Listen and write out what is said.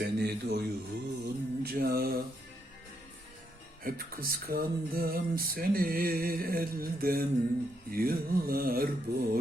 Seni doyunca. Hep kıskandım seni elden yıllar boyu.